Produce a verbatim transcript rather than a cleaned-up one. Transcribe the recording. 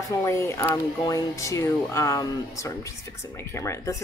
Definitely um, going to, um, sorry, I'm just fixing my camera. This